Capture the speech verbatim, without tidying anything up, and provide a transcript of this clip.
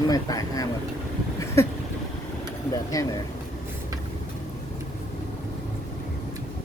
ไม่ตายห้าหมด แดดแห้งเลย